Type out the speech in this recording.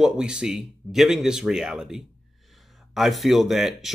What we see, giving this reality, I feel that